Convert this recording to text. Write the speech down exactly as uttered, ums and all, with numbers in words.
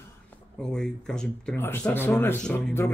Ovaj, kažem, trenutno se radi na rešavanju.